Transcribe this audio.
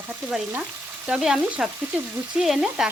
দেখাতে পারি না, তবে আমি সব কিছু গুছিয়ে এনে।